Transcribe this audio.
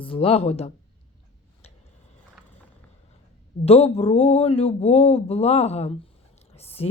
Злагода. Добро, любов, блага.